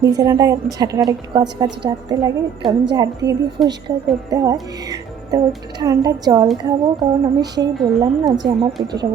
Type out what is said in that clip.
বিছানাটা ঝাঁটাটা একটু কাছাকাছি রাখতে লাগে, কারণ ঝাড় দিয়ে দিয়ে পরিষ্কার করতে হয়। তো একটু ঠান্ডা জল খাবো, কারণ আমি সেই বললাম না যে আমার পেটের।